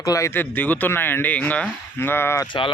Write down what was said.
అయితే దిగుతున్నాయండి. ఇంకా చాలా.